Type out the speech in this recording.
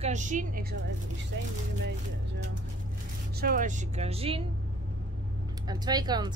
Kan zien, ik zal even die steentjes een beetje zo. Zoals je kan zien, aan twee kanten.